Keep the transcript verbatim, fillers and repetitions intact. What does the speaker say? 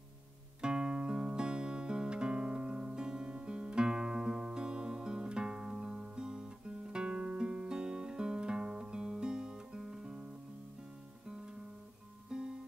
(no speech)